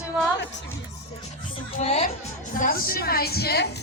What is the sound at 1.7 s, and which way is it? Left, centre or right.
Speech, left.